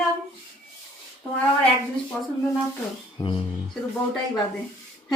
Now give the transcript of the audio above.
তোমার আবার এক জিনিস পছন্দ না তো, শুধু বউটাই বাদে।